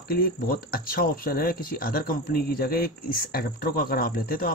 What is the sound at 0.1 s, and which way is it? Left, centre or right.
Speech, left.